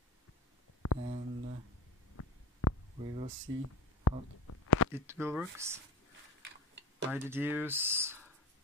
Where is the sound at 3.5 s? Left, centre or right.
Right.